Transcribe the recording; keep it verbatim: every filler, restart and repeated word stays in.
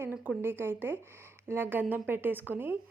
నేను కుండీకి అయితే ఇలా గంధం పెట్టేసుకొని.